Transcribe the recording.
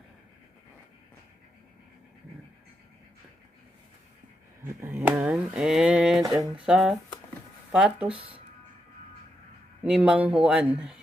Ayan. And ang sapatos ni Mang Juan.